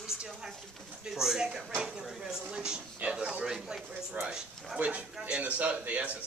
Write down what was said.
We still have to do the second reading of the resolution. Yes. The whole complete resolution. Right, which, Okay, gotcha. in the essence.